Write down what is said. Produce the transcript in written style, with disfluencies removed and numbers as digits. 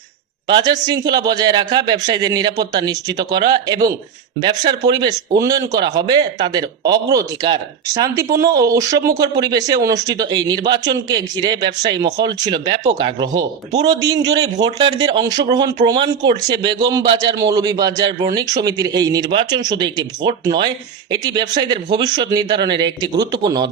বাজার শৃঙ্খলা বজায় রাখা, ব্যবসায়ীদের নিরাপত্তা নিশ্চিত করা এবং ব্যবসার পরিবেশ উন্নয়ন করা হবে তাদের অগ্রাধিকার। শান্তিপূর্ণ ও উৎসবমুখর পরিবেশে অনুষ্ঠিত এই নির্বাচনকে ঘিরে ব্যবসায়ী মহল ছিল ব্যাপক আগ্রহ। পুরো দিন জুড়ে ভোটারদের অংশগ্রহণ প্রমাণ করছে বেগম বাজার মৌলভীবাজার বণিক সমিতির এই নির্বাচন শুধু একটি ভোট নয়, এটি ব্যবসায়ীদের ভবিষ্যৎ নির্ধারণের একটি গুরুত্বপূর্ণ।